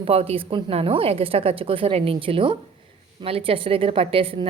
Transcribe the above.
పావు తీసుకుంటున్నాను. ఎగస్ట్రా ఖర్చు కోసం 2 ఇంచులు. మళ్ళీ చెస్ట్ దగ్గర పట్టేసింది.